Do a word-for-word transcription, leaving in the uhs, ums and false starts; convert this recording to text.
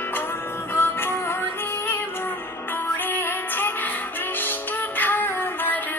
কোন গোপনে মন পড়েছে বৃষ্টি থামার।